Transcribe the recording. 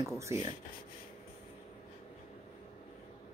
Here.